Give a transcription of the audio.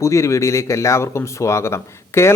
പുതിയൊരു വീഡിയോയിലേക്ക് എല്ലാവർക്കും സ്വാഗതം. കേരള.